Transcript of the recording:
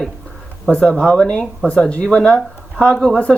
ಹೊಸ ಭಾವನೆ, ಹೊಸ ಜೀವನ ಹಾಗೂ ಹೊಸ.